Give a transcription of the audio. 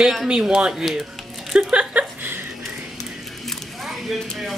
Make me want you.